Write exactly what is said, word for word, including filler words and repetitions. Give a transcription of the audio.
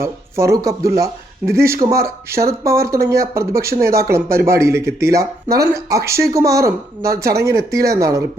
ഫറൂഖ് അബ്ദുള്ള, നിതീഷ് കുമാർ, ശരത് പവാർ തുടങ്ങിയ പ്രതിപക്ഷ നേതാക്കളും പരിപാടിയിലേക്ക് എത്തിയില്ല. നടൻ അക്ഷയ് കുമാറും ചടങ്ങിനെത്തിയില്ല എന്നാണ് റിപ്പോർട്ട്.